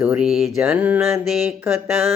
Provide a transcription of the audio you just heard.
દુરીજન દેખતા.